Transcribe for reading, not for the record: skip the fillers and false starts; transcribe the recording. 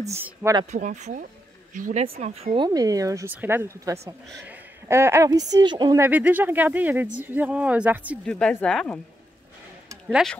Voilà, pour info. Je vous laisse l'info, mais je serai là de toute façon. Alors ici, on avait déjà regardé, il y avait différents articles de bazar. Là, je